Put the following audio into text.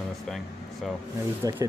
On this thing. So it was the kid.